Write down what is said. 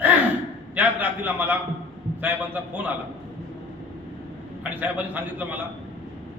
त्याच रात्रीला मला साहेबांचा फोन आला आणि साहेबांनी सांगितलं मला.